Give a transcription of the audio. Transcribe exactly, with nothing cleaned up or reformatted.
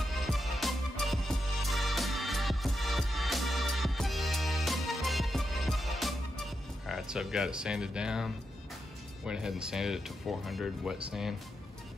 All right, so I've got it sanded down. Went ahead and sanded it to four hundred wet sand.